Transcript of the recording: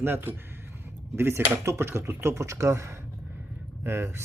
Інтернету. Дивіться, яка топочка. Тут топочка.